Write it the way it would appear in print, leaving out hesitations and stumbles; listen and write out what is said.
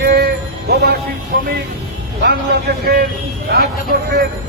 প্রবাসী শ্রমিক বাংলাদেশের রাজকোষের।